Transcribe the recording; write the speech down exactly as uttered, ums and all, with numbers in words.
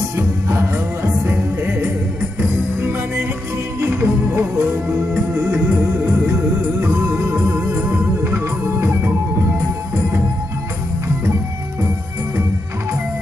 幸せ招き呼ぶ。